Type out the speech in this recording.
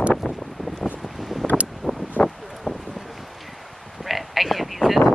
Rhett, I give you this.